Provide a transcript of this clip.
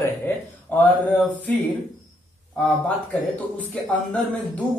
रहे। और फिर बात करें तो उसके अंदर में दो।